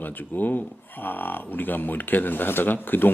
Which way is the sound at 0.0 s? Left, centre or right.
Left.